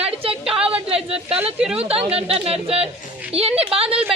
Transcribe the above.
నడిచే కావట్లేదు సార్, తల తిరుగుతుంది అంటున్నారు సార్. ఎన్ని బాధలు.